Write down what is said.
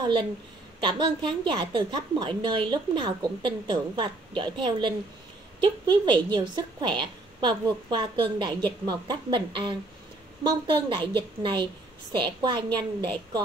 Linh. Cảm ơn khán giả từ khắp mọi nơi lúc nào cũng tin tưởng và dõi theo Linh. Chúc quý vị nhiều sức khỏe và vượt qua cơn đại dịch một cách bình an. Mong cơn đại dịch này sẽ qua nhanh để có.